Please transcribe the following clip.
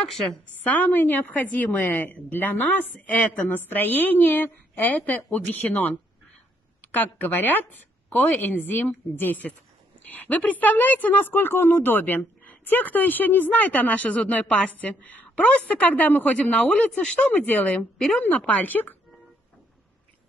Также самое необходимое для нас – это настроение, это убихинон. Как говорят, коэнзим 10. Вы представляете, насколько он удобен? Те, кто еще не знает о нашей зубной пасте, просто когда мы ходим на улицу, что мы делаем? Берем на пальчик.